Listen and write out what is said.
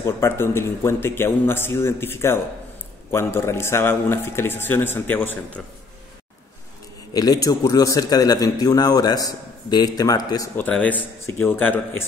Por parte de un delincuente que aún no ha sido identificado cuando realizaba una fiscalización en Santiago Centro. El hecho ocurrió cerca de las 21 horas de este martes, otra vez se equivocaron, es